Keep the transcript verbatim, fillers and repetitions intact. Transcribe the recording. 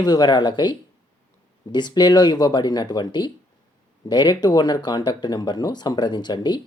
వివరాలకై డిస్ప్లేలో ఇవ్వబడినటువంటి direct owner contact నెంబర్ను సంప్రదించండి.